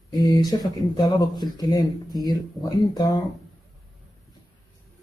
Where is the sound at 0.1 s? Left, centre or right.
Centre.